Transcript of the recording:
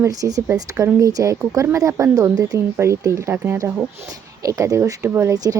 मिरचीची पेस्ट करून घ्यायची आहे. कुकरमध्ये आपण 2 ते 3 पळी तेल टाकणार आहोत. एखादी गोष्ट बोलायची.